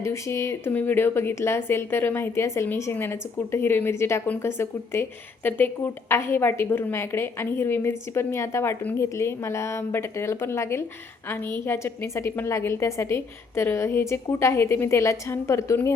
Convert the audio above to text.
दिवशी तुम्ही व्हिडिओ बघितला असेल तर माहिती असेल मी शेंगदाण्याचं कूट हिरवी मिरची टाकून कसं कुटते. तर ते कूट आहे वाटी भरून माझ्याकडे आणि हिरवी मिरची पण मी आता वाटून घेतली. मला बटाट्याला पण लागेल आणि ह्या चटणीसाठी पण लागेल त्यासाठी. तर हे जे कूट आहे ते मी तेलात छान परतून.